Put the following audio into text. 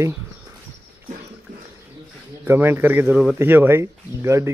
Comment करके जरूर बताइए भाई गाड़ी।